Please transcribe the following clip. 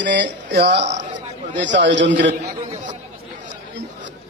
या स्पर्धेचं आयोजन केले.